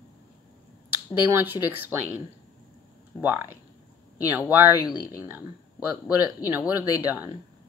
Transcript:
They want you to explain why. You know, why are you leaving them? What have they done?